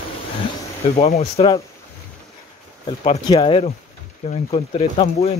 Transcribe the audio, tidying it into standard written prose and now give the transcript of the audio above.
Les voy a mostrar el parqueadero que me encontré tan bueno.